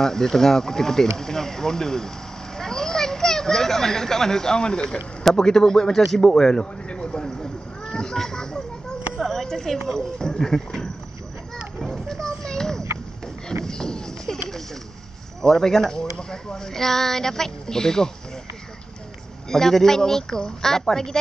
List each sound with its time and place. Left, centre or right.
0.0 s speech: centre
2.5 s children playing: centre
5.2 s a man's voice: centre
7.2 s a sound: centre
9.9 s speech: centre
11.8 s a sound: centre
15.4 s speech: centre
19.5 s speech: centre